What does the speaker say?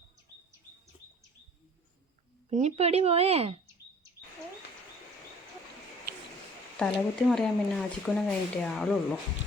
കുഞ്ഞിപ്പടി പോയേ. തലകുത്തി മറിയാൻ പിന്നെ ആച്ചിക്കുനെ കഴിഞ്ഞിട്ടേ ആളുള്ളൂ.